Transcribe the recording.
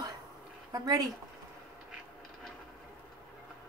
I'm ready.